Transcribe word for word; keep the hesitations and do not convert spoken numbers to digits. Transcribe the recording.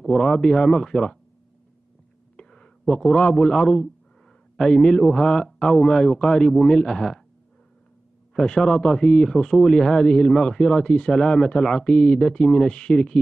قرابها مغفرة. وقراب الأرض أي ملؤها أو ما يقارب ملئها. فشرط في حصول هذه المغفرة سلامة العقيدة من الشرك.